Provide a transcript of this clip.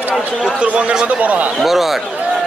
উত্তরবঙ্গের মধ্যে বড় হাট। বড় হাট।